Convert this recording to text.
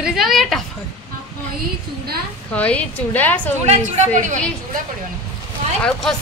ଯାଉ ଏଟା। ଖଇ ଚୁଡ଼ା। ଖଇ ଚୁଡ଼ା ସବୁ ମିଶେଇକି। ଆଉ।